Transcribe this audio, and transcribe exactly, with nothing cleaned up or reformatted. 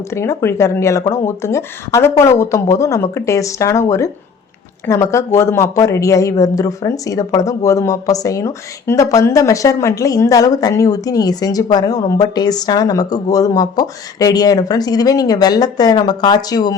ஊற்றுறீங்கன்னா குழிக்கரண்டியால் கூட ஊற்றுங்க. அதை போல் ஊற்றும் போதும் நமக்கு டேஸ்ட்டான ஒரு நமக்கு கோதுமை அப்பம் ரெடியாகி வந்துடும் ஃப்ரெண்ட்ஸ். இதை போல் தான் கோதுமை அப்பம் செய்யணும். இந்த பந்த மெஷர்மெண்ட்டில் இந்த அளவு தண்ணி ஊற்றி நீங்கள் செஞ்சு பாருங்கள், ரொம்ப டேஸ்ட்டான நமக்கு கோதுமை அப்பம் ரெடி ஆகிடும் ஃப்ரெண்ட்ஸ். இதுவே நீங்கள் வெல்லத்தை நம்ம காய்ச்சி.